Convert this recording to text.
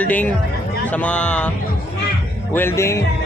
Welding, sa mga welding.